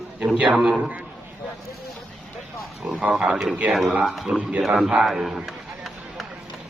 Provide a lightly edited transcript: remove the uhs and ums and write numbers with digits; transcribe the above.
เจียมๆนะครับ ขาวขาวเจียมแก้งละสนเบียร์ด้านท้ายนะครับ